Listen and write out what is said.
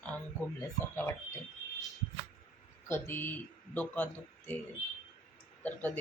अंग घुमल्यासारखं वाटते, कधी डोकं दुखते तर कधी.